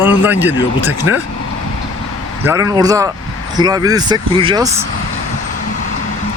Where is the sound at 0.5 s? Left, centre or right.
Left.